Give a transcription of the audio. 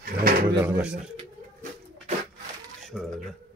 Evet, burada arkadaşlar. Şöyle.